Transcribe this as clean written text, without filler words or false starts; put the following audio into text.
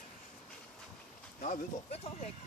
Ja, wieder. Wird er weg.